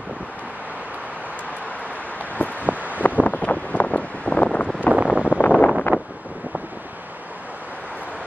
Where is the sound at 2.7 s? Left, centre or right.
Right.